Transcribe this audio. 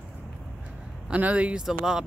I know they use the lobby.